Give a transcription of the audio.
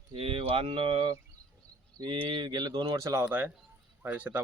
हे वाण मी गेले 2 वर्ष लावत आहे माझ्या शेतामध्ये.